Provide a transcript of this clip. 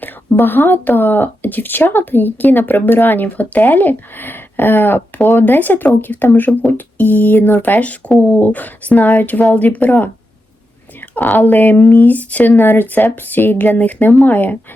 Багато дівчат, які на прибиранні в готелі по 10 років там живуть і норвежську знають veldig bra. Але місць на рецепції для них немає.